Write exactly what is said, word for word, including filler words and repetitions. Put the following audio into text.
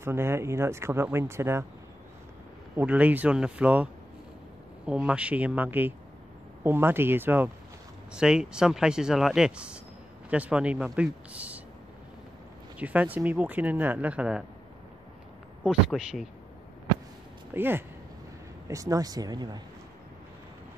On there, you know it's coming up winter now. All the leaves on the floor, all mushy and muggy, all muddy as well. See, some places are like this. That's why I need my boots. Do you fancy me walking in that? Look at that. All squishy. But yeah, it's nice here anyway.